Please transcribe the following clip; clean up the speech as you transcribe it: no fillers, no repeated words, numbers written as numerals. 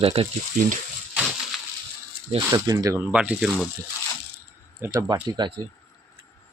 দেখাচ্ছি প্রিন্ট, একটা প্রিন্ট দেখুন বাটিকের মধ্যে একটা বাটিক আছে।